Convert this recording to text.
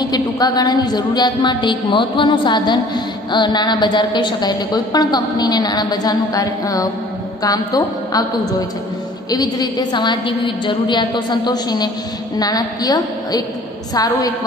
કે ટૂંકા ગાળાની જરૂરિયાત માટે એક મહત્ત્વનું સાધન નાણાં બજાર કહી શકાય. એટલે કોઈપણ કંપનીને નાણાં બજારનું કાર્ય કામ તો આવતું જ હોય છે. એવી જ રીતે સમાજની વિવિધ જરૂરિયાતો સંતોષીને નાણાકીય એક સારું એક.